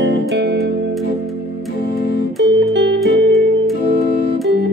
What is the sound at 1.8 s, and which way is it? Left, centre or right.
Organ, left.